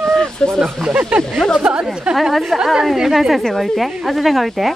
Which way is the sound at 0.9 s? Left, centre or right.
Right.